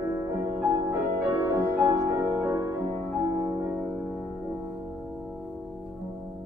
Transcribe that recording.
(no speech)